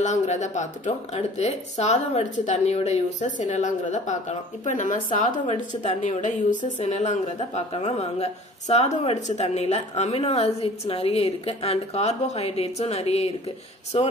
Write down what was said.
என்னலாங்கிறத பார்த்துட்டோம். அடுத்து சாதம் வடிச்ச தண்ணியோட யூசஸ் என்னலாங்கிறத பார்க்கலாம். இப்போ நம்ம சாதம் வடிச்ச தண்ணியோட யூசஸ் என்னலாங்கிறத பார்க்கலாம் வாங்க. சாதம் வடிச்ச தண்ணியில அமினோ ஆசிட்ஸ் நிறைய இருக்கு அண்ட் கார்போஹைட்ரேட்ஸும் நிறைய இருக்கு. ஸோ